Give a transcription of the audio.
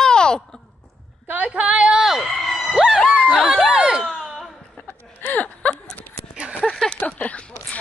Go, Kyle! Woo! Oh, no! Kyle.